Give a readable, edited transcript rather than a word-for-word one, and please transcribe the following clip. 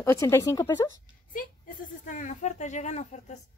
¿85 pesos? Sí, esos están en oferta, llegan ofertas.